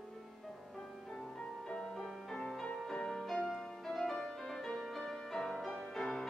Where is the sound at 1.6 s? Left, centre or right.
Centre.